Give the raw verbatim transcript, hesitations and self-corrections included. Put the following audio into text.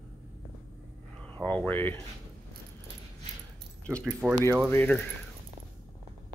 Hallway just before the elevator.